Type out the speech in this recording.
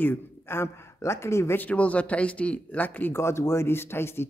You. Luckily, vegetables are tasty. Luckily, God's word is tasty.